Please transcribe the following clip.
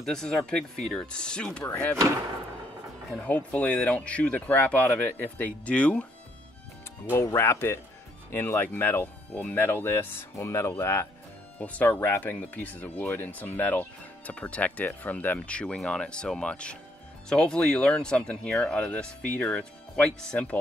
This is our pig feeder. It's super heavy, and hopefully they don't chew the crap out of it. If they do, we'll wrap it in like metal. We'll metal this, we'll metal that. We'll start wrapping the pieces of wood in some metal to protect it from them chewing on it so much. So hopefully you learned something here out of this feeder. It's quite simple.